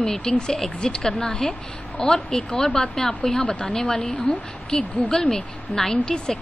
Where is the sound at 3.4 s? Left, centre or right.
Left.